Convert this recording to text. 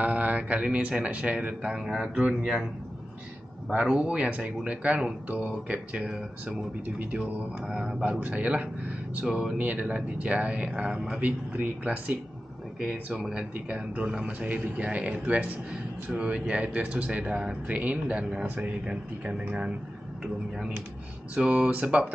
Kali ni saya nak share tentang drone yang baru yang saya gunakan untuk capture semua video-video baru saya lah. So ni adalah DJI Mavic 3 Classic. Okay, so menggantikan drone lama saya DJI Air 2S. So DJI Air 2S tu saya dah trade in dan saya gantikan dengan drone yang ni. So sebab